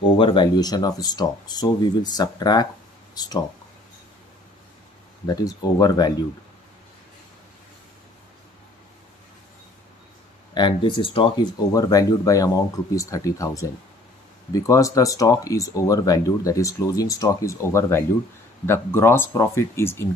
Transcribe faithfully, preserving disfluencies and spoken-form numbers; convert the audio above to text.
Overvaluation of stock. So we will subtract stock that is overvalued, and this stock is overvalued by amount rupees thirty thousand. Because the stock is overvalued, that is closing stock is overvalued, the gross profit is increased.